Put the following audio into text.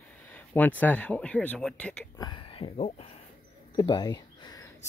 Once that, oh, here's a wood ticket. Here you go. Goodbye.